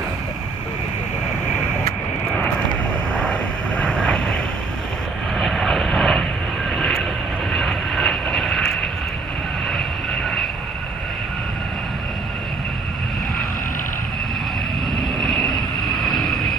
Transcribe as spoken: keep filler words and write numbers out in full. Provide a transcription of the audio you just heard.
(no speech)